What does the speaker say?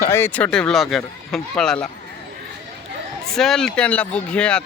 अय छोटे ब्लॉगर पळाला. चल, त्यांना बुक घे.